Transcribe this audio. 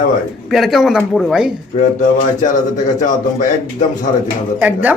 হ্যাঁ ভাই। পেয়ার কেমন দাম পড়বে ভাই? পেয়ারটা ভাই 4000 টাকা চাওয়া দাম ভাই, একদম 3500। একদম।